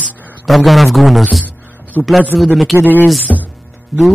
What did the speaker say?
מ'דארף גיין הפגנות. ס'דא פלעצער וואס די נקודה איז דא.